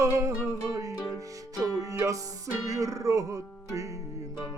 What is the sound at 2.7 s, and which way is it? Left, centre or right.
Music, right.